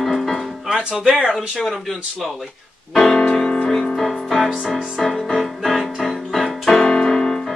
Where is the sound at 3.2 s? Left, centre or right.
Left.